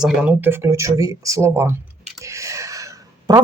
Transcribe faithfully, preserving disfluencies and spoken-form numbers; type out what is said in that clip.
Заглянути в ключові слова.